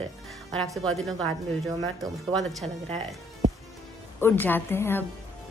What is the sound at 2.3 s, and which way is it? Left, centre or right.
Speech, centre.